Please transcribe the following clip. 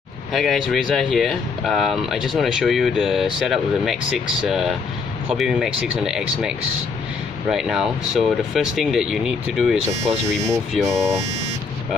Hi guys, Reza here. I just want to show you the setup of the Max 6, Hobbywing Max 6 on the X-Max right now. So the first thing that you need to do is of course remove your